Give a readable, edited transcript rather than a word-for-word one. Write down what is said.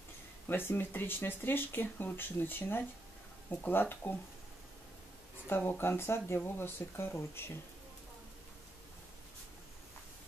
В асимметричной стрижке лучше начинать укладку с того конца, где волосы короче.